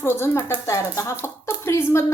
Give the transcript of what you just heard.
Frozen मटर तयार होता. हा फक्त फ्रीजमधनं.